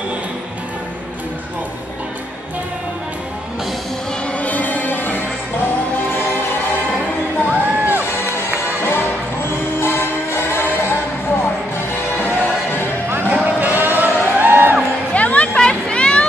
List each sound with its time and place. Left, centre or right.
4.3 s music: left
7.4 s music: right
8.0 s music: left
12.2 s music: left
13.3 s a sound: right
15.1 s music: left
15.5 s a sound: centre